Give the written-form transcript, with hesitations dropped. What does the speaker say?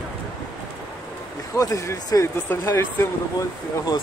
І ходиш, і все, і доставляєш цим удовольствие.